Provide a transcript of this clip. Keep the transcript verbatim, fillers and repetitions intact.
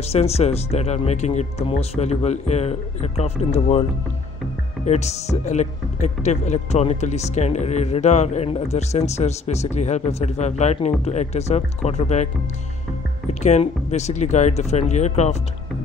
Sensors that are making it the most valuable air aircraft in the world. Its elect active electronically scanned array radar and other sensors basically help F thirty-five Lightning to act as a quarterback. It can basically guide the friendly aircraft.